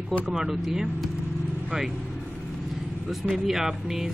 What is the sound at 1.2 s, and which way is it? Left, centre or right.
Vehicle, centre.